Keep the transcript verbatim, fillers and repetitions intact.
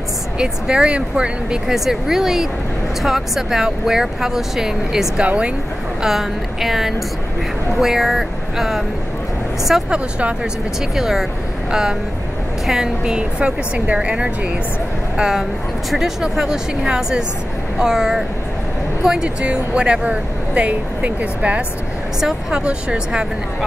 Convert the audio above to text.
It's, it's very important because it really talks about where publishing is going um, and where um, self-published authors in particular um, can be focusing their energies. Um, traditional publishing houses are going to do whatever they think is best. Self-publishers have an